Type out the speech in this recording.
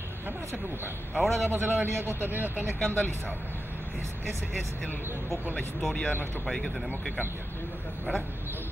Jamás se preocuparon. Ahora que vamos a hacer la avenida Costanera están escandalizados. Ese es un poco la historia de nuestro país que tenemos que cambiar, ¿verdad?